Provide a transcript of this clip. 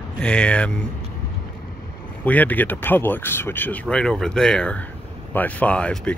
And we had to get to Publix, which is right over there, by 5.